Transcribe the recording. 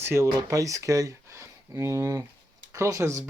Europejskiej. Klosze z